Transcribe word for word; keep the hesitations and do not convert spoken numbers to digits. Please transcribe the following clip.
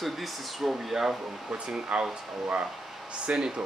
So this is what we have on cutting out our senator.